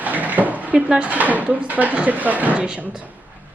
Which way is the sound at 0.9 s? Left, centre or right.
Right.